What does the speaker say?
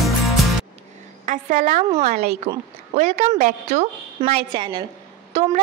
আসসালামু আলাইকুম, welcome back to my channel. তোমরা